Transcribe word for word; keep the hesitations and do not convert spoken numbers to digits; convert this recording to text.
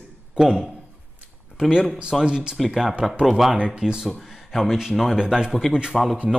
Como? Primeiro, só antes de te explicar, para provar, né, que isso realmente não é verdade, por que que eu te falo que não